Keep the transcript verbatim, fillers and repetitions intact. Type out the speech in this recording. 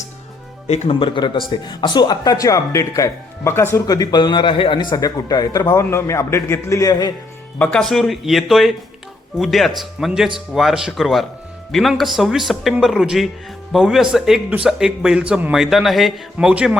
एक नंबर करत असते. असो, आत्ताची अपडेट काय, बकासूर कधी पळणार आहे आणि सध्या कुठं आहे? तर भावांनो, मी अपडेट घेतलेली आहे. बकासूर येतोय उद्याच, म्हणजेच वार शुक्रवार, दिनांक सव्वीस सप्टेंबर रोजी भव्य असं एक दुसरा एक बैलचं मैदान आहे मौजे.